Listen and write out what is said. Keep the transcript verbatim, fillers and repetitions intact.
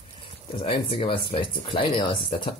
Das Einzige, was vielleicht zu klein ist, ist der